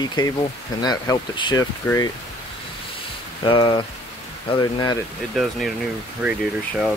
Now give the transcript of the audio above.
cable, and that helped it shift great. Other than that, it does need a new radiator shroud.